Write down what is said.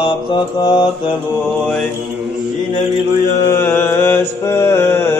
Tatălui și ne miluiește.